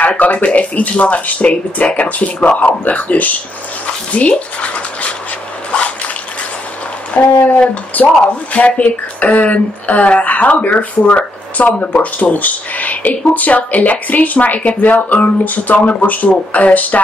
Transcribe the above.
Dan kan ik weer even iets langere strepen trekken. Dat vind ik wel handig. Dus die. Dan heb ik een houder voor tandenborstels. Ik poets zelf elektrisch, maar ik heb wel een losse tandenborstel staan.